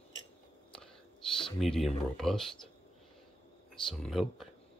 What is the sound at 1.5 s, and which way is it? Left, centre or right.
Speech, centre.